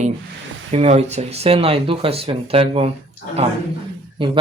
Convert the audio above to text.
W ім'я Отця і Сина, і Духа Святого. Амінь.